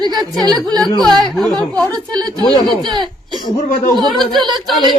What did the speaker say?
ছেলেগুলো কয়, আমার বড় ছেলে চলে গেছে, বড় ছেলে চলে।